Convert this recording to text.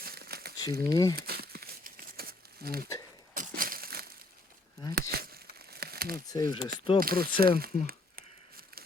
чи ні. От. Бач. Ну, цей вже 100-процентно.